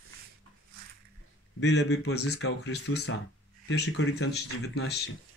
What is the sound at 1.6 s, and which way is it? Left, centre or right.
Speech, left.